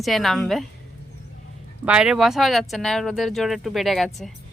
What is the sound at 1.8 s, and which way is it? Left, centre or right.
Speech, centre.